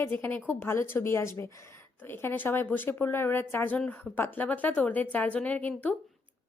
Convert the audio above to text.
যেখানে খুব ভালো ছবি আসবে। তো এখানে সবাই বসে পড়লো, আর ওরা চারজন পাতলা পাতলা, তো ওদের চারজনের কিন্তু।